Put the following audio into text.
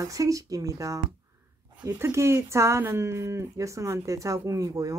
생식기입니다. 특히 자는 여성한테 자궁이고요.